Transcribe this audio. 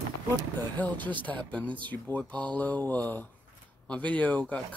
What the hell just happened? It's your boy Paulo. My video got